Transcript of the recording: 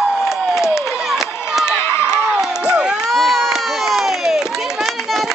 All right. Good running.